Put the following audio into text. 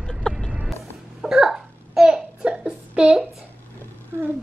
It spit.